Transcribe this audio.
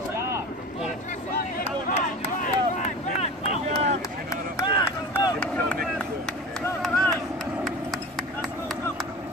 If you're not up there, tell Nick to go.